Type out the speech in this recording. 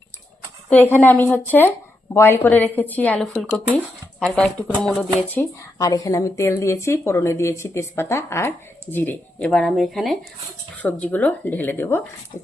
তো এখানে আমি হচ্ছে বয়েল করে রেখেছি আলু ফুলকপি আর কয়েক টুকরো মূলো দিয়েছি। আর এখানে আমি তেল দিয়েছি, ফোড়নে দিয়েছি তেজপাতা আর জিরে। এবার আমি এখানে সবজিগুলো ঢেলে দেবো।